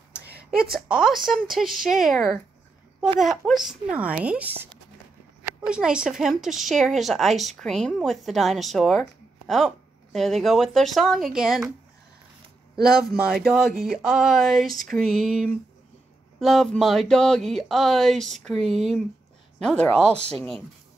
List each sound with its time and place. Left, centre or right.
0.2 s a sound: right
0.5 s speech: centre
10.1 s speech: centre
13.0 s speech: centre